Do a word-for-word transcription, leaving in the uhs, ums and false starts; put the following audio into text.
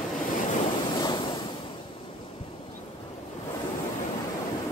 (no speech)